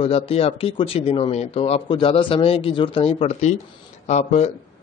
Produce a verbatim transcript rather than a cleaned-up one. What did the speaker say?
हो जाती है आपकी कुछ ही दिनों में। तो आपको ज़्यादा समय की ज़रूरत नहीं पड़ती, आप।